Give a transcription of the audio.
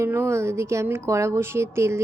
জন্য এদিকে আমি কড়া বসিয়ে তেল।